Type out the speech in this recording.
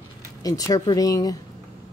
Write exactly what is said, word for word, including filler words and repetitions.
Interpreting.